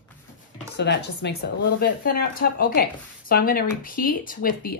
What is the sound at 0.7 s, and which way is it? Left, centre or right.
Speech, left.